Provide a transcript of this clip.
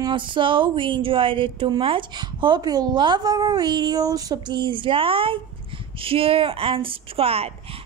So we enjoyed it too much. Hope you love our videos. So please like, share and subscribe.